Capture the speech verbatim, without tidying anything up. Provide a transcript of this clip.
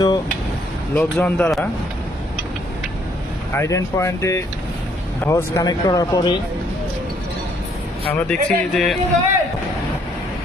লোকজন দ্বারা হাইড্রেন্ট পয়েন্টে হোস কানেক্ট করার পরে আমরা দেখছি যে।